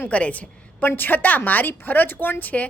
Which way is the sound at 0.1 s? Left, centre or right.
Left.